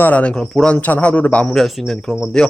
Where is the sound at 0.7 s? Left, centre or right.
Left.